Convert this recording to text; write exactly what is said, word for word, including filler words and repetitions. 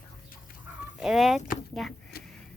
Evet. Gel.